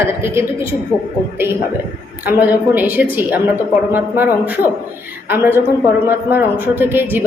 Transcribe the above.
তাদেরকে কিন্তু কিছু ভোগ করতেই হবে। আমরা যখন এসেছি, আমরা তো পরমাত্মার অংশ। আমরা যখন পরমাত্মার অংশ থেকে।